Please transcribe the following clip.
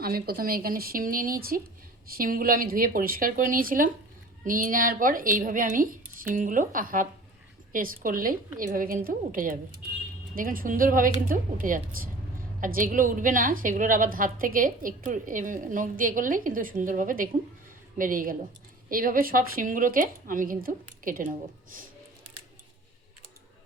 আমি প্রথমে এখানে শিম নিয়ে নিয়েছি। শিমগুলো আমি ধুয়ে পরিষ্কার করে নিয়েছিলাম। নিয়ে নেওয়ার পর এইভাবে আমি শিমগুলো হাফ প্রেস করলেই এইভাবে কিন্তু উঠে যাবে। দেখুন সুন্দরভাবে কিন্তু উঠে যাচ্ছে। আর যেগুলো উঠবে না সেগুলোর আবার ধার থেকে একটু নখ দিয়ে করলেই কিন্তু সুন্দরভাবে দেখুন বেরিয়ে গেল। এইভাবে সব শিমগুলোকে আমি কিন্তু কেটে নেব।